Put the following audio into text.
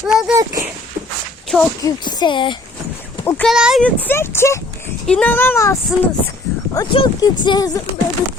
Zıpladık. Çok yükseğe. O kadar yüksek ki inanamazsınız. O çok yükseğe zıpladık.